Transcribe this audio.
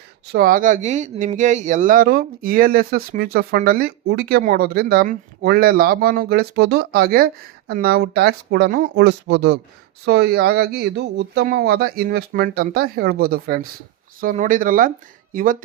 So ಹಾಗಾಗಿ ನಿಮಗೆ ಎಲ್ಲರೂ ELSS mutual ಫಂಡಲ್ಲಿ ಹೂಡಿಕೆ ಮಾಡೋದ್ರಿಂದ ಒಳ್ಳೆ ಲಾಭನೂ ಗಳಿಸ್ಬೋದು, ಹಾಗೆ ನಾವು ಟ್ಯಾಕ್ಸ್ ಕೂಡ ಉಳಿಸ್ಬೋದು. ಸೊ ಹಾಗಾಗಿ ಇದು ಉತ್ತಮವಾದ ಇನ್ವೆಸ್ಟ್ಮೆಂಟ್ ಅಂತ ಹೇಳ್ಬೋದು ಫ್ರೆಂಡ್ಸ್. ಸೊ ನೋಡಿದ್ರಲ್ಲ ಇವತ್ತಿನ.